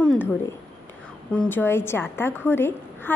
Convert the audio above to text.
ধরে, উঞ্জয় જાતા ખોરે.